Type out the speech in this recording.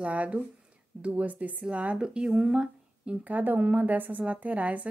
Lado, duas desse lado e uma em cada uma dessas laterais.